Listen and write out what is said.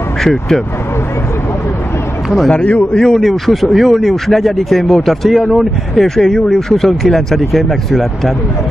Sőt, több. Mert június 4-én volt a Trianon, és én július 29-én megszülettem.